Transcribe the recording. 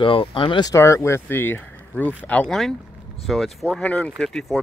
So I'm going to start with the roof outline. So it's 454